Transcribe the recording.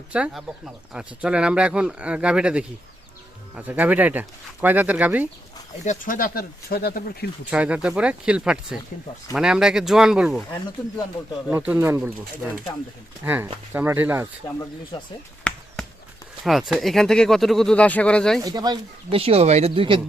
বাচ্চা। হ্যাঁ, বকনা বাচ্চা। আচ্ছা, চলেন আমরা এখন গাভীটা দেখি। আচ্ছা, গাভীটা এটা কয় দাঁতের গাভী? এটা ছয় দাঁতের, ছয় দাঁতের উপর খিল ফুটছে। ছয় দাঁতের পরে খিল ফাটছে। খিল ফাটছে। মানে আমরা একে জোয়ান বলবো। হ্যাঁ, নতুন জোয়ান বলতে হবে। নতুন জোয়ান বলবো। এটা চাম দেখেন। হ্যাঁ, চামড়া ঢিলা আছে। চামড়া জিনিস আছে। আচ্ছা, এখান থেকে কতটুকু দুধ আশা করা যায়? এটা ভাই বেশি হবে ভাই, এটা 2 কেজি।